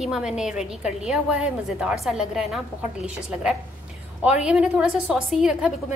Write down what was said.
कीमा मैंने रेडी कर लिया हुआ है, मज़ेदार सा लग रहा है ना, बहुत डिलीशियस लग रहा है। और ये मैंने थोड़ा सा सॉसी ही रखा है, बिल्कुल।